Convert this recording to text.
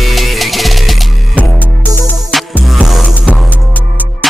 Yeah.